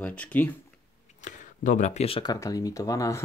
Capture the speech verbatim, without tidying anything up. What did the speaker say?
Dobra, pierwsza karta limitowana.